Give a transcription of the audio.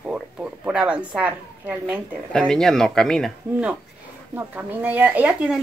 avanzar realmente, ¿verdad? La niña no camina. No, no camina. Ella tiene